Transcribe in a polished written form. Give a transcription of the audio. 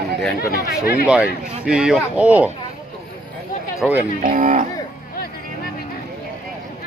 แดงตัวนี้สูง104อยู่โอ้ เขาเอิ้น